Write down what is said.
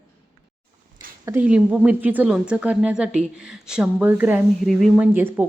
आता ही लिंबू मिरचीचं लोणचं करण्यासाठी 100 ग्रॅम हिरवी म्हणजेच.